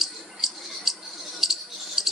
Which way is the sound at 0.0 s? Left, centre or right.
Centre.